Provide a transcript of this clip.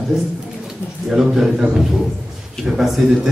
Test, et alors tu as des tableaux. Tu fais passer des tests.